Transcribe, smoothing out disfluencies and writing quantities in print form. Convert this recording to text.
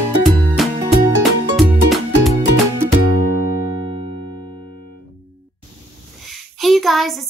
Hey you guys, it's